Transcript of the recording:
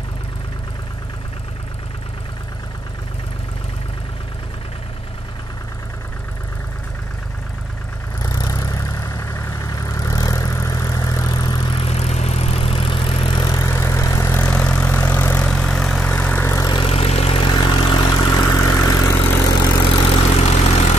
(no speech)